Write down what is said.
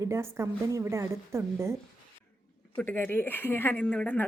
Adidas company ഇവിടെ അടുത്തുണ്ട്. കൂട്ടുകാരി, ഞാൻ ഇന്നിവിടെ.